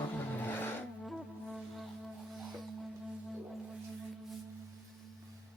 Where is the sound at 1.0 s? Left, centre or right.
Centre.